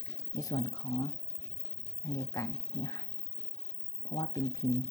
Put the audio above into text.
ในส่วนของ อันเดียวกันเนี่ยค่ะ เพราะว่าเป็นพิมพ์